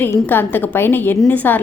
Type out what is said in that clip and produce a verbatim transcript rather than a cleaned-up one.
ఇంకా అంతకు పైన ఎన్నిసార్లు.